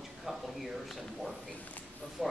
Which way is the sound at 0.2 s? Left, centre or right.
Centre.